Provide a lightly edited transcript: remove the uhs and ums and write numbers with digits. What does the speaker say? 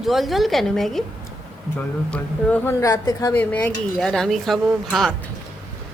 জল জল কেন ম্যাগি? জল জল করে। রোহন রাতে খাবে ম্যাগি আর আমি খাবো ভাত।